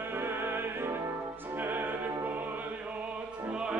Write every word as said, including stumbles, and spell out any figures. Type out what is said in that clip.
Terrible your triumph.